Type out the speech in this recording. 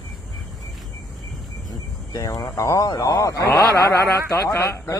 Treo nó đó đó đó đó đó, có.